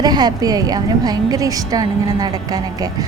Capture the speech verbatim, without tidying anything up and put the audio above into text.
ഹാപ്പിയായി. അവന് ഭയങ്കര ഇഷ്ടമാണ് ഇങ്ങനെ നടക്കാനൊക്കെ.